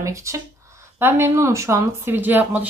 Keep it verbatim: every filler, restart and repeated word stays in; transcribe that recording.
için. Ben memnunum şu anlık, sivilce yapmadı.